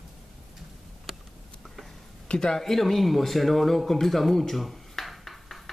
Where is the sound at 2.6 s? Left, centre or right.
Centre.